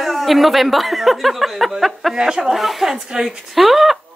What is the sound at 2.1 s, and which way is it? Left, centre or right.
Speech, centre.